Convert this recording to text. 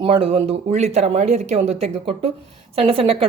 ಮಾಡೋದು, ಒಂದು ಉಳ್ಳಿ ಥರ ಮಾಡಿ ಅದಕ್ಕೆ ಒಂದು ತೆಗ್ಗು ಕೊಟ್ಟು ಸಣ್ಣ ಸಣ್ಣ.